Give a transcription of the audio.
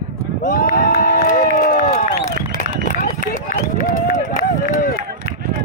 Kasih, kasih.